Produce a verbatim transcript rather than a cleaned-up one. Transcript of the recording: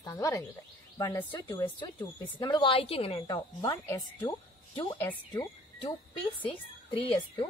എന്ന് പറയുന്നത്. One s two, two s two, two p six. നമ്മൾ വായിക്കുക എങ്ങനെയാണ് കേട്ടോ? One s two, two s two, two p six, three s two.